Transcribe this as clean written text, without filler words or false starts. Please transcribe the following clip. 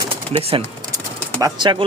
দেখছেন বাচ্চাগুলো।